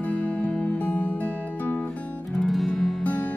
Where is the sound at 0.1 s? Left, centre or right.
Left.